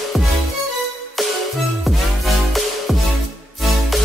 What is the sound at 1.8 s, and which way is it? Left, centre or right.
Music, centre.